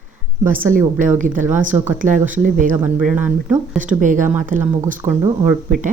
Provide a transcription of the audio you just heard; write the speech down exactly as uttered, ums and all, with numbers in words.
ಬಸ್ಸಲ್ಲಿ ಒಬ್ಬಳೇ ಹೋಗಿದ್ದಲ್ವಾ, ಸೊ ಕತ್ಲೆ ಆಗೋಷ್ಟರಲ್ಲಿ ಬೇಗ ಬಂದುಬಿಡೋಣ ಅಂದ್ಬಿಟ್ಟು ಅಷ್ಟು ಬೇಗ ಮಾತೆಲ್ಲ ಮುಗಿಸ್ಕೊಂಡು ಹೊರಟ್ಬಿಟ್ಟೆ.